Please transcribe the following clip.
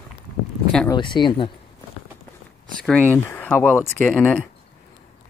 Can't really see in the screen how well it's getting it.